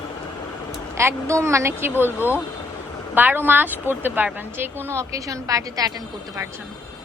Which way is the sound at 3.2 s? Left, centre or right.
Centre.